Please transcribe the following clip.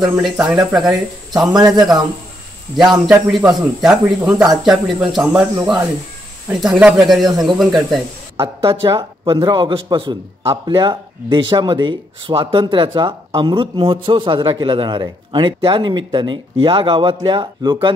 म्हणजे चांगल्या प्रकारे सांभाळण्याचं काम ज्या आमच्या पिढीपासून त्या पिढीपासून तर आजच्या पिढीपर्यंत सांभाळत लोक आले आणि चांगल्या प्रकारे संगोपन करतायत. आत्ताच्या 15 ऑगस्टपासून आपल्या देशामध्ये स्वातंत्र्याचा अमृत महोत्सव साजरा केला जाणार आहे आणि त्यानिमित्ताने या गावातल्या लोकांनी.